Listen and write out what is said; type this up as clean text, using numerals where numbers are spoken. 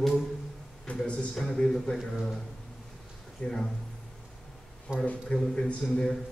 Road, because it's gonna be look like a, you know, part of Philippines in there.